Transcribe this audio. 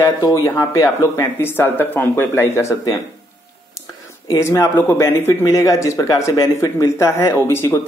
तो यहाँ पे आप लोग 35 साल तक फॉर्म को अप्लाई कर सकते हैं। एज में आप लोग को बेनिफिट मिलेगा, जिस प्रकार से बेनिफिट मिलता है ओबीसी को।